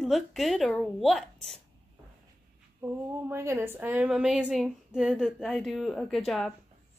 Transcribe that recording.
Look good or what? Oh my goodness, I am amazing. Did I do a good job?